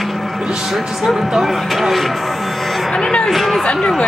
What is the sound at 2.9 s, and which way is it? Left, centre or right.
Speech, left.